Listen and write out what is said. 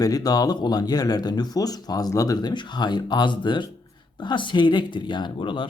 Dağlık olan yerlerde nüfus fazladır demiş. Hayır, azdır. Daha seyrektir yani. Buralar.